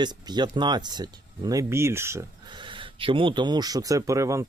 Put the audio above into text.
Десь 15, не більше. Чому? Тому що це перевантаження.